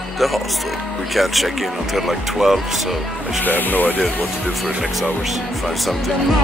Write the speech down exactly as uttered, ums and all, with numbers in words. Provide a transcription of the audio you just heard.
The hostel. We can't check in until like twelve, so actually I have no idea what to do for the next hours. Find something.